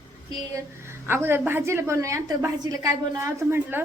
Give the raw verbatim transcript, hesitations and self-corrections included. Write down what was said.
की अगोदर भाजीला बनवूया. तर भाजीला काय बनवूया तर म्हटलं.